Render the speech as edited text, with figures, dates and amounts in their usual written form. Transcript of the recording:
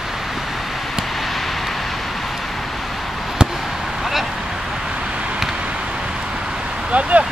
Geldi.